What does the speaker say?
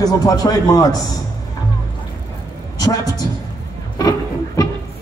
So ein paar Trademarks. Trapped.